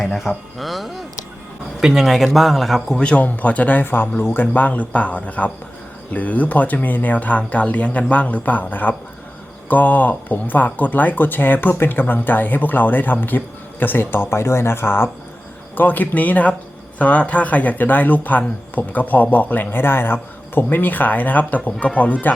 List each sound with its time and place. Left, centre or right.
0.6 s speech: centre
2.9 s speech: centre; by 15.1 s left
15.7 s speech: left